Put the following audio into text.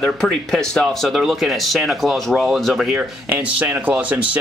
They're pretty pissed off, so they're looking at Santa Claus Rollins over here and Santa Claus himself.